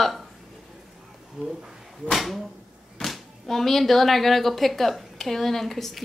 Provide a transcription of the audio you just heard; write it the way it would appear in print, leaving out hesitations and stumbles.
Well, me and Dylan are gonna go pick up Kaylin and Christine.